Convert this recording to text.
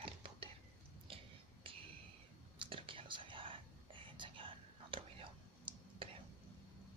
Harry Potter, que creo que ya los había enseñado en otro video, creo.